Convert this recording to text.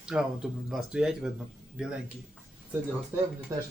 А, вон тут два стоять, видно, біленькі. Це для гостей, вони теж.